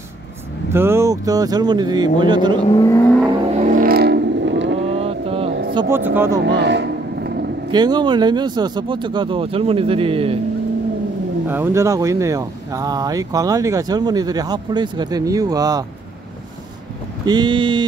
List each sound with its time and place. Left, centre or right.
0.7 s speech: centre
2.7 s vehicle: centre
3.5 s vehicle: right
4.8 s vehicle: right
5.8 s speech: centre
6.4 s vehicle: right
7.7 s speech: centre
11.4 s speech: centre
17.3 s speech: centre